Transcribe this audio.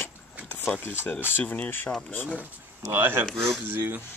What the fuck is that? A souvenir shop or something? Well, I have Rope Zoo.